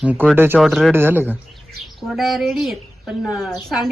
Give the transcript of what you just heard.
मग कुरड्याची order ready झाले का? कुरड्या रेडी आहेत, पण.